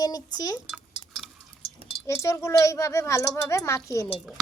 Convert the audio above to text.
নিচ্ছি। এঁচোড়গুলো এইভাবে ভালোভাবে মাখিয়ে নেব।